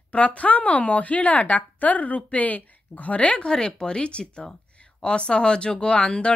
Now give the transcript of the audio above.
ପ୍ରଥମ ମହିଳା ଡାକ୍ତର ରୂପେ ଘରେ ଘରେ ପରିଚିତ। ଅସହଯୋଗ ଆନ୍ଦୋଳନ।